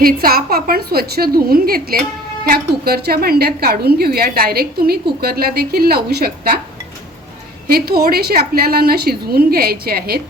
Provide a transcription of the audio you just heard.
हे चाप आपण स्वच्छ धुवून घेतलेत. ह्या कुकरच्या भांड्यात काढून घेऊया. डायरेक्ट तुम्ही कुकरला देखील लावू शकता. हे थोडेसे आपल्याला ना शिजवून घ्यायचे आहेत.